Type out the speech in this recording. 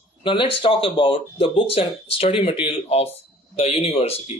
Now let's talk about the books and study material of the university.